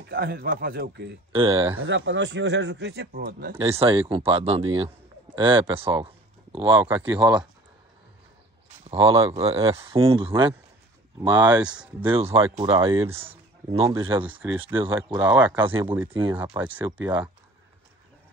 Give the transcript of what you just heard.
A gente vai fazer o quê? É. Rezar para nosso Senhor Jesus Cristo e pronto, né? É isso aí, compadre Dandinha. É, pessoal. O álcool aqui rola é fundo, né? Mas Deus vai curar eles. Em nome de Jesus Cristo, Deus vai curar. Olha a casinha bonitinha, rapaz, de seu piá.